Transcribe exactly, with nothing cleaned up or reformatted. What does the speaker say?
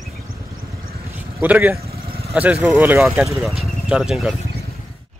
उतर गया। अच्छा, इसको वो लगा, कैंची लगा, चारा चेंज कर।